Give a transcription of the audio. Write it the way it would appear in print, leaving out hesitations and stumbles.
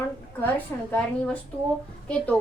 ઘર શણગારની વસ્તુઓ કે તો.